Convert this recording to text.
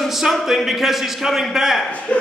Something because he's coming back.